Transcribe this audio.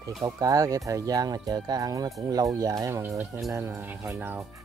Thì câu cá cái thời gian mà chờ cá ăn nó cũng lâu dài mọi người, cho nên là hồi nào.